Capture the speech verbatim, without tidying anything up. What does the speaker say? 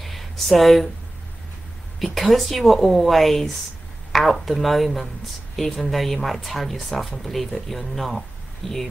So because you are always out the moment, even though you might tell yourself and believe that you're not, you